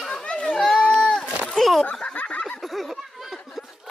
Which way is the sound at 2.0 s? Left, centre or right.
Left.